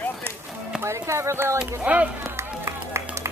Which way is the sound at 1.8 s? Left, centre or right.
Centre.